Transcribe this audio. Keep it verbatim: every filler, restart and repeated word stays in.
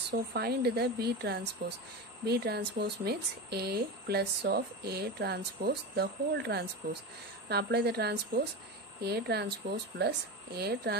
So find the B transpose. B transpose means A plus of A transpose the whole transpose. Now apply the transpose, A transpose plus A transpose.